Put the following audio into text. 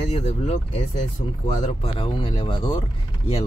Medio de block, ese es un cuadro para un elevador y al